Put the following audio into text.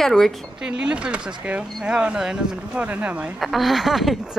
Skal du ikke. Det er en lille fødselsdagsgave. Jeg har jo noget andet, men du får den her af mig. Ej.